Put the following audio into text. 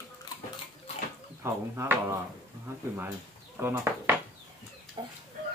Thảu cũng hák lỏ lỏ, hák ꞌcứ mai. Con nó.